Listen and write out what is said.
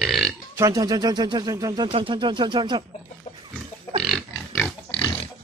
Chon, chon, chon.